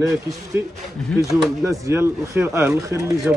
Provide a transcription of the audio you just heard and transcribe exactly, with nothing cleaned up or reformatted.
كي شفتي كيجيو الناس ديال الخير، أهل الخير اللي جابوا.